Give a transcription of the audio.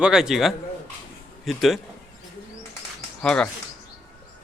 बघायची का इथं? हा का?